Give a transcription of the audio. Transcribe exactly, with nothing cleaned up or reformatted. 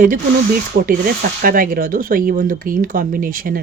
ಇದಕ್ಕೂ ಬೀಡ್ಸ್ ಕೊಟ್ಟಿದ್ರೆ ಸಕ್ಕತ್ತಾಗಿರೋದು. ಸೊ ಈ ಒಂದು ಗ್ರೀನ್ ಕಾಂಬಿನೇಷನ್.